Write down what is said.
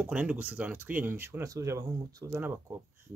Nkuko nari ndi gusuhuza abantu twiganye mu ko nasuhuje abahungu, nsuhuza n'abakobwa.